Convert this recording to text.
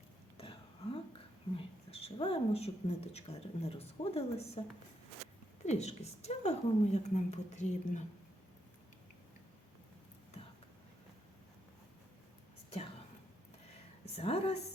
Так, ми зашиваємо, щоб ниточка не розходилася. Трішки стягуємо, як нам потрібно. Так, стягуємо. Зараз.